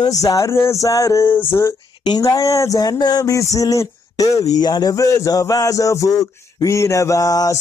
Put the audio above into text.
Sare sare so ingaya no be silly. We are the face of us of folk. We never.